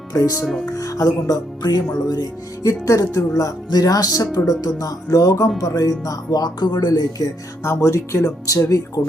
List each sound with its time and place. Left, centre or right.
0.1 s speech: left
0.6 s music: left
2.6 s speech: left
3.7 s music: left
7.6 s speech: left